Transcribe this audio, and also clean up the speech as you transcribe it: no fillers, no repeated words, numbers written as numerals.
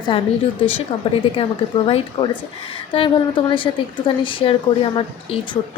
ফ্যামিলির উদ্দেশ্যে কোম্পানি থেকে আমাকে প্রোভাইড করেছে। তাই আমি ভাবলাম তোমাদের সাথে একটুখানি শেয়ার করি আমার এই ছোট্ট।